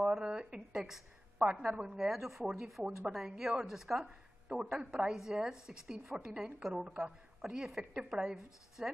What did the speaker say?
और Intex partner बन गए हैं जो 4G phones बनाएंगे और जिसका टोटल प्राइस है 1649 करोड़ का और ये इफेक्टिव प्राइस है।